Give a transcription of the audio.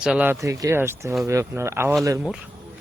চালা থেকে আসতে হবে আপনার আওয়ালের মোড়।